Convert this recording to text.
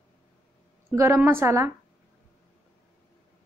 गरम मसाला.